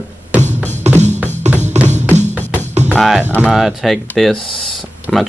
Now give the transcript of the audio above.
Alright, I'm gonna take this, I'm gonna